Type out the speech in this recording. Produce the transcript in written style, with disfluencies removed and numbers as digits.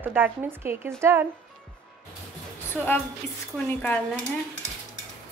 तो that means cake is done. So अब इसको निकालना है।